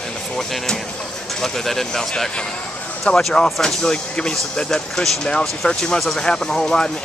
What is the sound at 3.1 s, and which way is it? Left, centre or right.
Speech, left.